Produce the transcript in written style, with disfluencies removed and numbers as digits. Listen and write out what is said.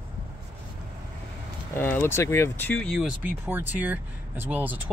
Looks like we have two USB ports here, as well as a